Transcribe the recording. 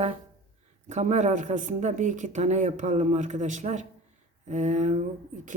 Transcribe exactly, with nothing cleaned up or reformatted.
Kamera arkasında bir iki tane yapalım arkadaşlar. Ee, iki.